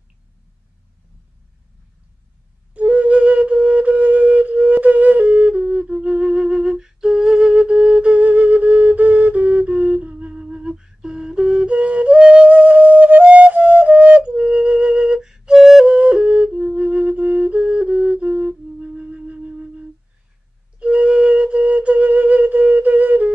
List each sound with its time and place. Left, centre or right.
2.7 s flute: right; by 15.8 s centre
15.8 s flute: right
18.8 s music: right
20.8 s flute: right